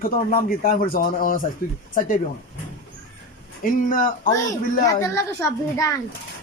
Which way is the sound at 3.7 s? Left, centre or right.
Left.